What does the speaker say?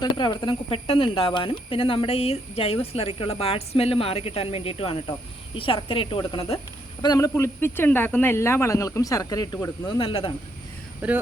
പ്രവർത്തനം പെട്ടെന്ന് ഉണ്ടാവാനും പിന്നെ നമ്മുടെ ഈ ജൈവ സ്ലറിക്കുള്ള ബാഡ് സ്മെല്ല് മാറി കിട്ടാൻ വേണ്ടിയിട്ടുമാണ് കേട്ടോ ഈ ശർക്കര ഇട്ട് കൊടുക്കുന്നത്. അപ്പോൾ നമ്മൾ പുളിപ്പിച്ചുണ്ടാക്കുന്ന എല്ലാ വളങ്ങൾക്കും ശർക്കര ഇട്ട് കൊടുക്കുന്നത് നല്ലതാണ്. ഒരു